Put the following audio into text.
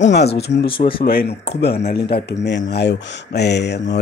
Ungazi ukuthi umuntu usuwehlulwa yini ukuqhubeka nalento adume ngayo.